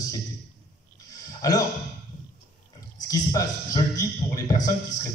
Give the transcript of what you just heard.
Société. Alors, ce qui se passe, je le dis pour les personnes qui seraient